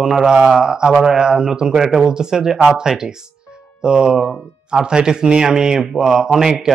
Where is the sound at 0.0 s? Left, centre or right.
Centre.